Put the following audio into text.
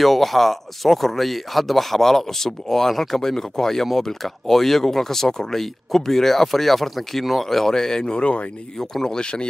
Waxaa soo kordhay haddaba xabaalo cusub oo aan halkanba iminka ku haya moobilka, oo iyaguna ka soo kordhay, ku biiray 44kii noocee hore ee aynu hore u haynay iyo ku noqday shan.